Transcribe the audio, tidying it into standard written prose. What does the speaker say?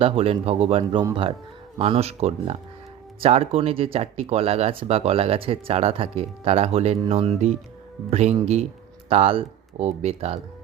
হলেন ভগবান ব্রহ্মার মানসকন্যা। চার কোণে যে চারটি কলা গাছ বা কলা গাছের চারা থাকে তারা হলেন নন্দী, ভৃঙ্গি, তাল ও বেতাল।